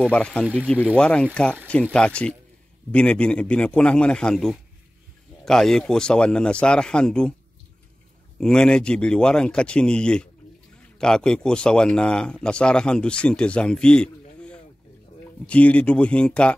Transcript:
Bar handu jibiri 24 bine bine kuna ŋmene handu ka ye ko sawa na nasara handu ŋmene jibiri 27 ka koy ko sawa na nasara handu sinte janvier jiri dubu hinka.